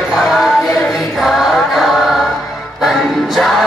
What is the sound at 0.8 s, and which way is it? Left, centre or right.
Chant, centre.